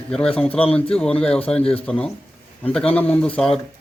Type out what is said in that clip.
20 సంవత్సరాల నుంచి ఓన్గా వ్యవసాయం చేస్తున్నాం. అంతకన్నా ముందు సార్.